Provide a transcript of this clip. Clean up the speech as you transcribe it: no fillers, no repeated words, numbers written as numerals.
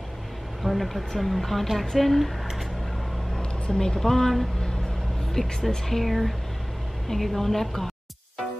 We're gonna put some contacts in, some makeup on, fix this hair, and get going to Epcot.